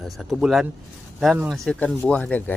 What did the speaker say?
1 bulan dan menghasilkan buah dia guys.